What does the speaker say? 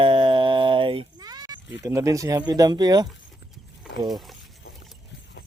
Dito na din si Humpy Dumpy, oh. Oh.